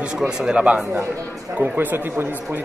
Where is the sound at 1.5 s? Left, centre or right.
Right.